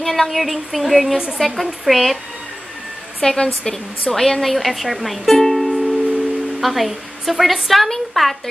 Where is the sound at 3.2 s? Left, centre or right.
Left.